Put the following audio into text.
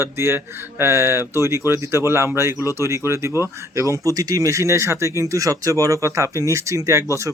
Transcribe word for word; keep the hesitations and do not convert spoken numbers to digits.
দিয়ে তৈরি করে দিতে বলে আমরা এগুলো তৈরি করে দিব। এবং প্রতিটি মেশিনের সাথে কিন্তু সবচেয়ে বড় কথা, আপনি নিশ্চিন্তে এক বছর।